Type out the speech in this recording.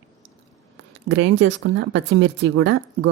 Grind చేసుకున్న పచ్చిమిర్చి కూడా.